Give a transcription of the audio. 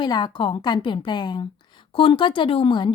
วลาของการเปลี่ยนแปลง คุณก็จะดูเหมือน